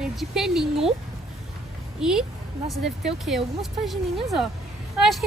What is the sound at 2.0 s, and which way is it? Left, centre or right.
Speech, centre.